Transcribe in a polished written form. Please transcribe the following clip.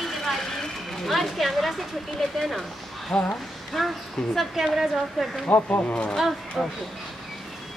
आज कैमरा से छुट्टी लेते हैं ना? हाँ हाँ, सब कैमराज ऑफ कर दो। Off off. Okay.